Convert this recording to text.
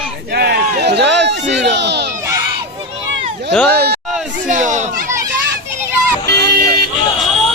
Joy Shriram, Joy Shriram.